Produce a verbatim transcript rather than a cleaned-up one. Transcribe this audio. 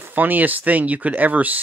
Funniest thing you could ever see.